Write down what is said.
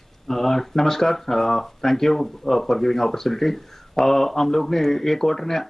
नमस्कार, thank you for giving opportunity. हम लोग ने एक क्वार्टर ने।